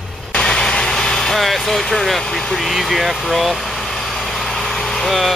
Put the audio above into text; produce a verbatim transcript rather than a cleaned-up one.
Alright, so it turned out to be pretty easy after all. Uh,